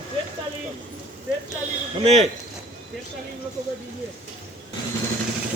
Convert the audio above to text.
43, 43. 43 લોકો દીજીએ.